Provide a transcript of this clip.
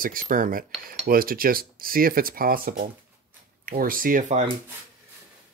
Experiment was to just see if it's possible, or see if I'm